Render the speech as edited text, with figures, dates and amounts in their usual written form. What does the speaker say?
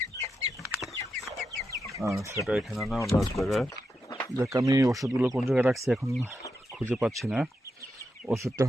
সেটা এখানে না, অন্য এক জায়গায়। যাক, আমি ওষুধগুলো কোন জায়গায় রাখছি এখন খুঁজে পাচ্ছি না। ওষুধটা।